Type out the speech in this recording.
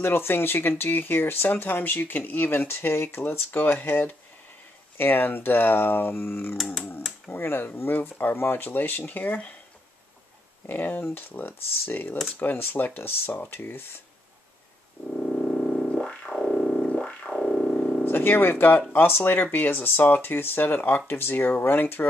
Little things you can do here. Sometimes you can even take, let's go ahead and we're going to remove our modulation here. And let's see, let's go ahead and select a sawtooth. So here we've got oscillator B as a sawtooth set at octave 0 running through